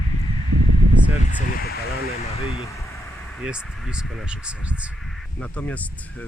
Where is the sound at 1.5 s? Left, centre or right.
Left.